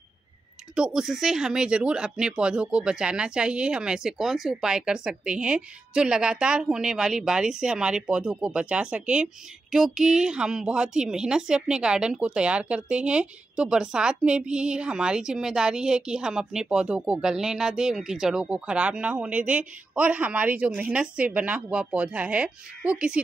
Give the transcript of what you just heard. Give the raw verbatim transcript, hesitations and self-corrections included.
तो उससे हमें ज़रूर अपने पौधों को बचाना चाहिए। हम ऐसे कौन से उपाय कर सकते हैं जो लगातार होने वाली बारिश से हमारे पौधों को बचा सकें, क्योंकि हम बहुत ही मेहनत से अपने गार्डन को तैयार करते हैं, तो बरसात में भी हमारी जिम्मेदारी है कि हम अपने पौधों को गलने ना दें, उनकी जड़ों को ख़राब ना होने दें और हमारी जो मेहनत से बना हुआ पौधा है वो किसी।